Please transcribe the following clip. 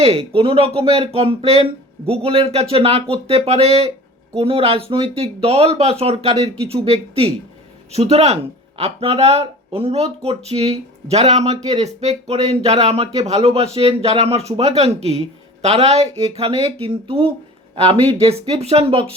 কোনো রকমের কমপ্লেন গুগলের কাছে না করতে পারে কোনো রাজনৈতিক দল বা সরকারের কিছু ব্যক্তি। সুতরাং আপনারা অনুরোধ করছি, যারা আমাকে রেসপেক্ট করেন, যারা আমাকে ভালোবাসেন, যারা আমার শুভাকাঙ্ক্ষী, তারা এখানে কিন্তু আমি ডেসক্রিপশান বক্সে।